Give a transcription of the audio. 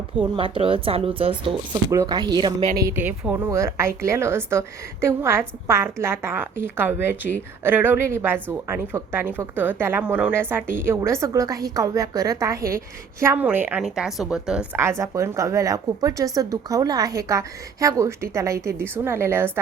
Phone मात्र चालूच असतो. सगळं काही रम्याने इथे फोनवर ऐकलेलं असतं. तेव्हाच पार्थला आता ही काव्याची रडवलेली बाजू आणि फक्त आणि फक्त त्याला मनवण्यासाठी एवढं सगळं काही काव्या करत आहे ह्यामुळे, आणि त्यासोबतच आज आपण काव्याला खूपच जास्त दुखावलं आहे का ह्या गोष्टी त्याला इथे दिसून आलेल्या असतात.